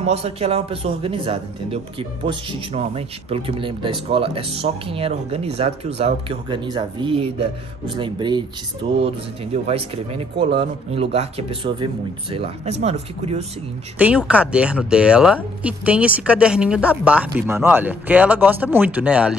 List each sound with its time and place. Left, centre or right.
0.0 s a man's voice: centre
13.9 s speech: centre